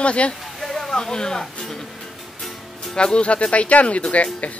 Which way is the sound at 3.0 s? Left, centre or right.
Left.